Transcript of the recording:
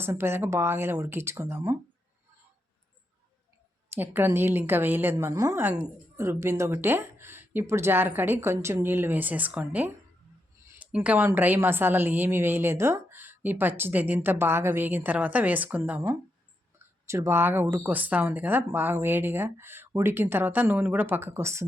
పోయేదాకా బాగా ఇలా ఉడికించుకుందాము. ఎక్కడ నీళ్ళు ఇంకా వేయలేదు మనము, రుబ్బింది ఒకటే. ఇప్పుడు జారు కడిగి కొంచెం నీళ్ళు వేసేసుకోండి. ఇంకా మనం డ్రై మసాలాలు ఏమీ వేయలేదు. ఈ పచ్చిది దీంతో బాగా వేగిన తర్వాత వేసుకుందాము. చూడు బాగా ఉడుకు వస్తూ ఉంది కదా, బాగా వేడిగా ఉడికిన తర్వాత నూనె కూడా పక్కకు వస్తుంది.